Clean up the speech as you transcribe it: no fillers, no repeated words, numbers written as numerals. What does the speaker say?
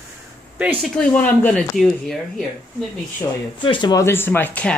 Basically what I'm going to do here, let me show you. First of all, this is my cat.